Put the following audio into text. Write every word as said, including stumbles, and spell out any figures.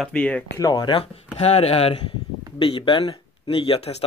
Att vi är klara. Här är Bibeln, Nya testamentet.